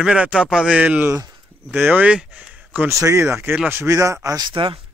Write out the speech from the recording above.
Primera etapa de hoy conseguida, que es la subida hasta